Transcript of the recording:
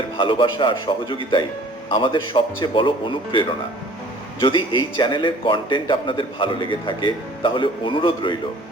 ভালোবাসা আর সহযোগিতাই আমাদের সবচেয়ে বড় অনুপ্রেরণা। যদি এই চ্যানেলের কন্টেন্ট আপনাদের ভালো লেগে থাকে, তাহলে অনুরোধ রইল।